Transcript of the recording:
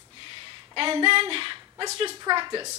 And then let's just practice.